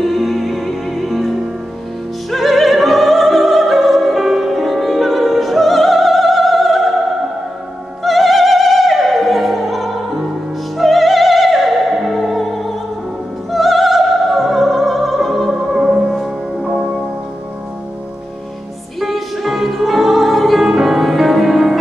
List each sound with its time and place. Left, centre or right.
0.0 s music: centre
2.3 s opera: centre
8.0 s opera: centre
10.8 s music: centre
16.6 s music: right
18.9 s music: centre